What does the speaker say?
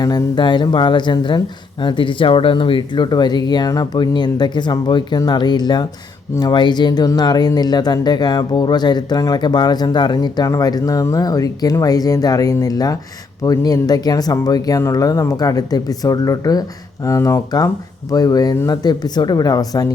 എന്തായാലും ബാലചന്ദ്രൻ തിരിച്ചവിടെ നിന്ന് വീട്ടിലോട്ട് വരികയാണ്. അപ്പോൾ ഇനി എന്തൊക്കെ സംഭവിക്കുമെന്ന് അറിയില്ല. വൈജയന്തി ഒന്നും അറിയുന്നില്ല. തന്റെ പൂർവ്വ ചരിത്രങ്ങളൊക്കെ ബാലചന്ദ്രൻ അറിഞ്ഞിട്ടാണ് വരുന്നതെന്ന് ഒരിക്കലും വൈജയന്തി അറിയുന്നില്ല. അപ്പോൾ ഇനി എന്തൊക്കെയാണ് സംഭവിക്കുക എന്നുള്ളത് നമുക്ക് അടുത്ത എപ്പിസോഡിലോട്ട് നോക്കാം. അപ്പോൾ ഇന്നത്തെ എപ്പിസോഡ് ഇവിടെ അവസാനിക്കും.